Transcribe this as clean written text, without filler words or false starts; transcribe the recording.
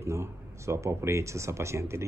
No? So appropriate siya sa pasyente.